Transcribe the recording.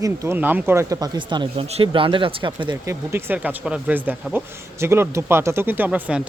কিন্তু নাম করা একটা পাকিস্তানি ব্র্যান্ড, সেই ব্র্যান্ডের আজকে আপনাদেরকে বুটিক্সের কাজ করা ড্রেস দেখাবো, যেগুলোর দোপাট্টাতেও কিন্তু আমরা।